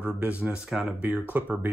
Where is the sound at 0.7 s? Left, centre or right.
Centre.